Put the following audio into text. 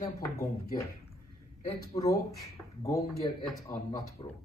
På gånger. Ett bråk gånger ett annat bråk.